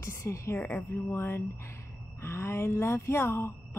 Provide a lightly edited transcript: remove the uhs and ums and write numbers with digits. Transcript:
To sit here, everyone. I love y'all.